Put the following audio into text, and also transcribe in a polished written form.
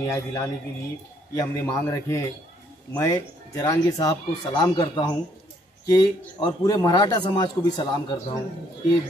न्याय दिलाने के लिए ये हमने मांग रखे हैं। मैं जरांगे साहब को सलाम करता हूँ कि और पूरे मराठा समाज को भी सलाम करता हूँ कि।